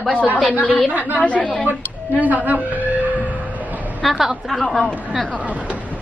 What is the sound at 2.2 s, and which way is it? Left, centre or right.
Speech, right.